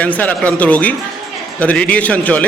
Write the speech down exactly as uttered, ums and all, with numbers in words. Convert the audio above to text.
Cancer আক্রান্ত রোগী, তাদের রেডিয়েশন চলে।